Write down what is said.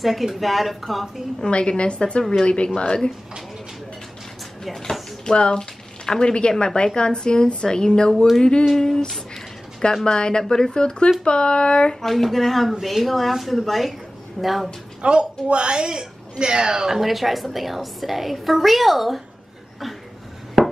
Second vat of coffee. Oh my goodness, that's a really big mug. Yes. Well, I'm gonna be getting my bike on soon, so you know what it is. Got my nut butter filled Clif Bar. Are you gonna have a bagel after the bike? No. Oh, what? No. I'm gonna try something else today. For real!